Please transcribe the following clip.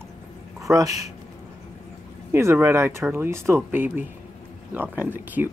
Crush. He's a red-eyed turtle. He's still a baby. He's all kinds of cute.